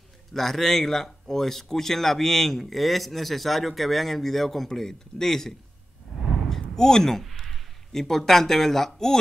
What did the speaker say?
La regla, o escúchenla bien, es necesario que vean el video completo. Dice, 1, importante, ¿verdad? 1.